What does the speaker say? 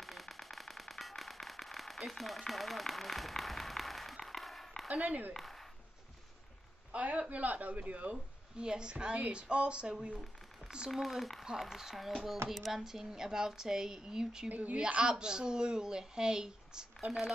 If not, it's not a rant then, is it? And anyway, I hope you liked that video. Yes, and also some other part of this channel will be ranting about a YouTuber we absolutely hate. And